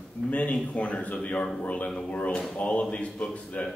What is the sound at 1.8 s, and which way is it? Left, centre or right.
Speech, centre.